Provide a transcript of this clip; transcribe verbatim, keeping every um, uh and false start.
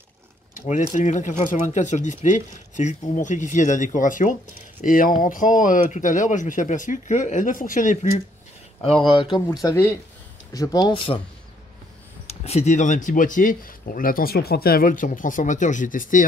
On laisse allumer vingt-quatre heures sur vingt-quatre sur le display. C'est juste pour vous montrer qu'ici il y a de la décoration. Et en rentrant euh, tout à l'heure, moi, je me suis aperçu qu'elle ne fonctionnait plus. Alors, euh, comme vous le savez, je pense, c'était dans un petit boîtier. Bon, la tension trente et un volts sur mon transformateur, j'ai testé.